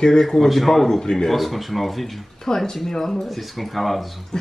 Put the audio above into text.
Querer com o de Bauru primeiro. Posso continuar o vídeo? Pode, meu amor. Vocês ficam calados um pouco.